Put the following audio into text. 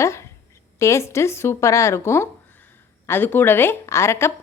Taste சூப்பராக இருக்கும். அது கூடவே அரை கப்.